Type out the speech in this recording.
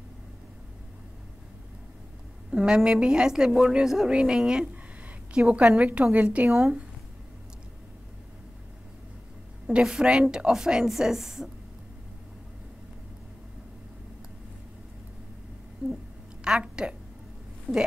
मैं भी यहाँ इसलिए बोल रही हूँ, ज़रूरी नहीं है कि वो कन्विक्ट हो, गिल्टी हो। Different offences act, they.